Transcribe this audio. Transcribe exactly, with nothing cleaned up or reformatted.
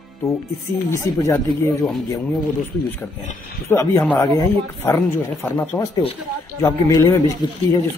तो इसी इसी प्रजाति के जो हम गेहूँ है वो दोस्तों यूज करते हैं। दोस्तों अभी हम आ गए हैं, ये फर्न जो है, फर्न आप समझते हो, जो आपके मेले में बिकती है, जिसको।